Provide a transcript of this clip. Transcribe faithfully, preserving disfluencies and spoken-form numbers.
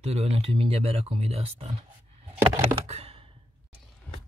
Törölni, úgyhogy mindjárt berakom ide, aztán jövök.